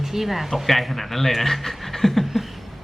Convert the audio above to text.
ที่แบบ ตกใจขนาดนั้นเลยนะ